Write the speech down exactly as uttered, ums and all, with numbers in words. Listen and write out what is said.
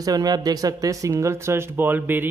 Seven में आप देख सकते हैं single thrust ball bearing.